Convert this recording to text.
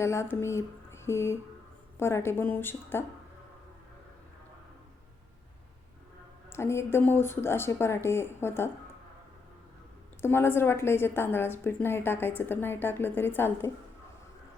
याला तुम्ही ही पराठे बनवू शकता आणि एकदम मऊसूद असे पराठे होतात. तुम्हाला जर वाटलं याच्यात तांदळाचं पीठ नाही टाकायचं तर नाही टाकलं तरी चालते.